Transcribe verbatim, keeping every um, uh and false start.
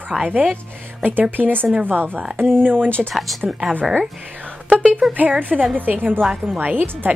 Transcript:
Private, like their penis and their vulva, and no one should touch them ever. But be prepared for them to think in black and white, that